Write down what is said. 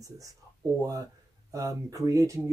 Or creating